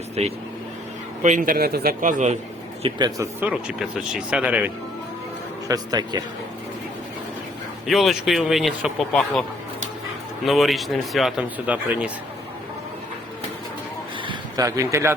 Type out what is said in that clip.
Стоїть. По інтернету заказував чи 540, чи 560 гривень. Щось таке. Йолочку їм виніс, щоб попахло новорічним святом, сюди приніс. Так, вентилятор.